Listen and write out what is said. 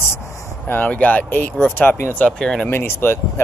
We got 8 rooftop units up here and a mini split.